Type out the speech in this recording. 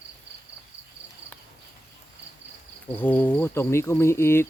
โอ้โห ตรงนี้ก็มีอีก